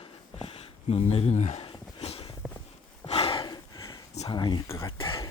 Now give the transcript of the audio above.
눈 내리는 산악일 것 같아.